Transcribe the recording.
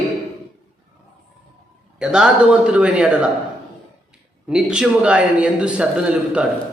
యథార్థవంతుడు అయిన ఎడల నిత్యముగా ఆయన యందు శ్రద్ధ నిలుపుతాడు.